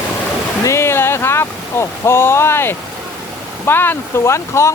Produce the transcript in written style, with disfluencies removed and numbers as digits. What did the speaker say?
นี่เลยครับ โอ้โหย บ้านสวนคลอง